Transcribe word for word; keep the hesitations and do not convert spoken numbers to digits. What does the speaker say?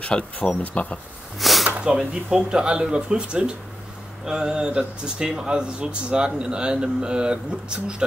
Schaltperformance mache. So, wenn die Punkte alle überprüft sind, äh, das System also sozusagen in einem äh, guten Zustand